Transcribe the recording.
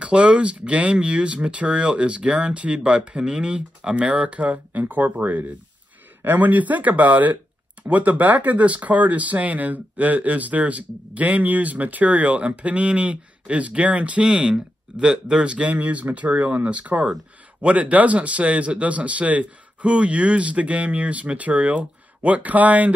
Closed game used material is guaranteed by Panini America Incorporated. And when you think about it, what the back of this card is saying is there's game used material, and Panini is guaranteeing that there's game used material in this card. What it doesn't say is it doesn't say who used the game used material, what kind